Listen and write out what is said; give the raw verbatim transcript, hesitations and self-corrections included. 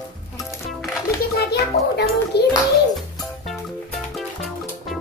Dikit lagi aku udah mau giring.